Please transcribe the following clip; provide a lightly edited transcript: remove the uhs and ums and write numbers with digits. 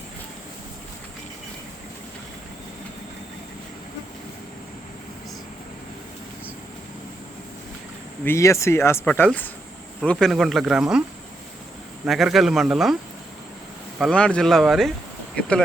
VSC hospitals, రూపెనగుంట్ల గ్రామం, నకరికల్లు మండలం, పల్నాడు జిల్లా వారి గిత్తలు.